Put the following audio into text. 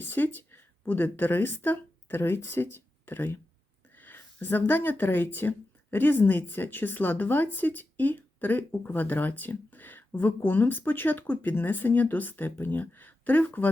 10 буде 333. Завдання третє. Різниця числа 20 і 3 у квадраті. Виконуємо спочатку піднесення до степеня. 3 в квадраті.